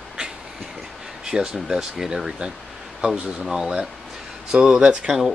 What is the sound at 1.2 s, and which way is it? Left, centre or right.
Speech, centre.